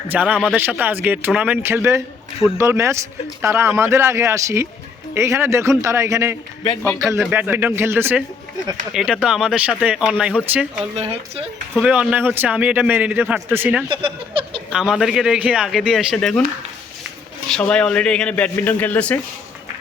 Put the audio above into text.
যারা আমাদের সাথে আজকে টুর্নামেন্ট খেলবে, ফুটবল ম্যাচ, তারা আমাদের আগে আসি। এইখানে দেখুন, তারা এখানে ব্যাডমিন্টন খেলতেছে। এটা তো আমাদের সাথে অন্যায় হচ্ছে, খুবই অন্যায় হচ্ছে। আমি এটা মেনে নিতে পারতেছি না। আমাদেরকে রেখে আগে দিয়ে এসে দেখুন, সবাই অলরেডি এখানে ব্যাডমিন্টন খেলতেছে।